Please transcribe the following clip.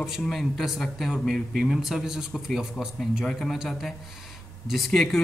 Option में interest रखते हैं और मेरी प्रीमियम सर्विसेज को free of cost में एंजॉय करना चाहते हैं, जिसकी।